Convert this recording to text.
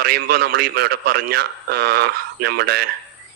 പറയുമ്പോൾ നമ്മൾ ഇവിടെ പറഞ്ഞ നമ്മുടെ